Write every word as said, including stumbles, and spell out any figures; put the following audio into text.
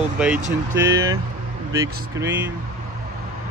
Beige interior, big screen.